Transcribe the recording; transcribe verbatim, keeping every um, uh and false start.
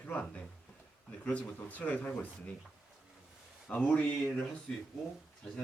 필요한데, 근데 그러지 못하고 치열하게 살고 있으니 마무리를 할 수 있고 자신.